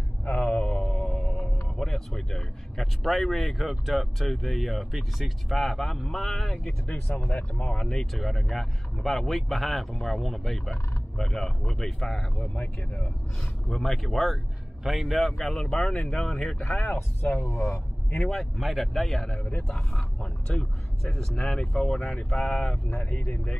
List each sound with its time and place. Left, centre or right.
0.2 s a sound: left
1.8 s speech: centre
7.2 s speech: left
7.7 s speech: centre
12.4 s speech: centre
13.7 s speech: centre
18.1 s speech: centre